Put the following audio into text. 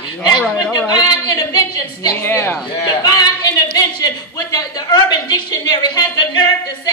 That's when divine intervention steps in. Divine intervention, with the Urban Dictionary has the nerve to say.